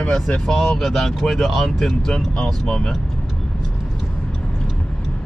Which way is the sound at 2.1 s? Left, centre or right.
Centre.